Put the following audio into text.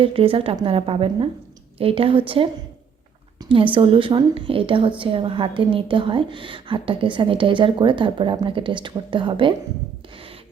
Result আপনারা পাবেন না। এইটা হচ্ছে সলিউশন, এটা হচ্ছে হাতে নিতে হয়, হাতটাকে স্যানিটাইজার করে তারপরে আপনাকে টেস্ট করতে হবে।